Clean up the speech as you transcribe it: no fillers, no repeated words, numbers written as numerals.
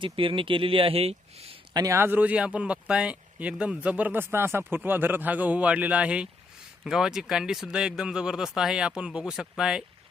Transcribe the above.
पेरणी केलेली आहे आणि आज रोजी आपण बघताय, एकदम जबरदस्त असा फुटवा धरत हा गहू वाढलेला आहे. गव्हाची कांडीसुद्धा एकदम जबरदस्त आहे, आपण बघू शकताय.